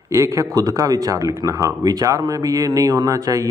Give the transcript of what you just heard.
एक है खुद का विचार लिखना। हाँ, विचार में भी ये नहीं होना चाहिए।